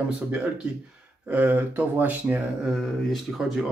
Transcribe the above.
Sobie Elki, to właśnie jeśli chodzi o